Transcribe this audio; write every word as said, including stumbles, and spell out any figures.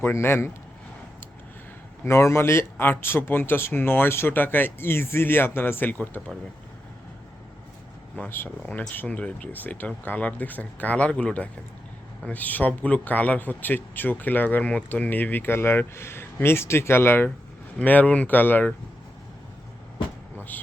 করে নেন, নর্মালি আটশো পঞ্চাশ নয়শো টাকায় ইজিলি আপনারা সেল করতে পারবেন। মাশাআল্লাহ, অনেক সুন্দর এই ড্রেস। এটার কালার দেখছেন, কালারগুলো দেখেন, মানে সবগুলো কালার হচ্ছে চোখে লাগার মতো। Navy colour, মিষ্টি colour, maroon colour. মাশাআল্লাহ।